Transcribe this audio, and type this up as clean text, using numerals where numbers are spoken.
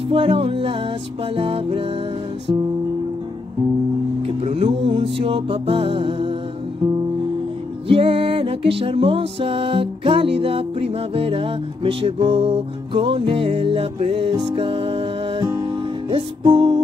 Fueron las palabras que pronunció papá. Y en aquella hermosa, cálida primavera me llevó con él a pescar. Es